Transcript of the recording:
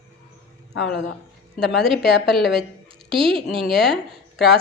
அவ்வளோதான். இந்த மாதிரி பேப்பரில் வெட்டி நீங்கள் கிராஸ்.